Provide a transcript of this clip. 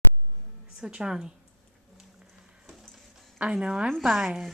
So Johnny, I know I'm biased.